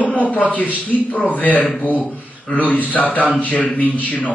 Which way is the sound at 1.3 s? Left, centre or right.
Left.